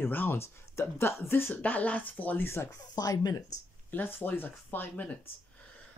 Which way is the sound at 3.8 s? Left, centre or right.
Left.